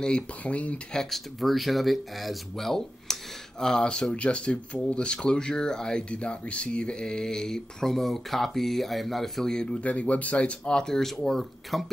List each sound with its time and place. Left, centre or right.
0.0 s speech: centre
0.9 s speech: centre
9.8 s speech: left; by 11.8 s centre